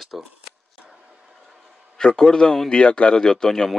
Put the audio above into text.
Recuerdo un día claro de otoño muy